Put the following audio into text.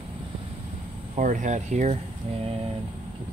Hard hat here and